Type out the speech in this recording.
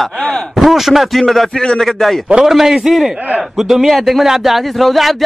Ruush maatiin madaafiicda naga daaya. Warwar ma haysiine, guddoomiyaha degmada Cabdicasiis Rawde Cabdi.